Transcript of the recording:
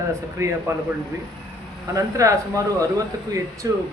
ಸಕ್ರಿಯ ಪಾಲ್ಗೊಂಡ್ವಿ. ಆನಂತರ ಸುಮಾರು 60ಕ್ಕೂ ಹೆಚ್ಚು.